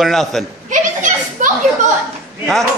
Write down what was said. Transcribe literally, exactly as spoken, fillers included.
Or nothing. Hey, he's gonna smoke your butt. Huh?